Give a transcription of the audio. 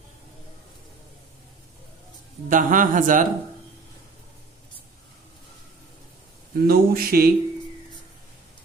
10,900.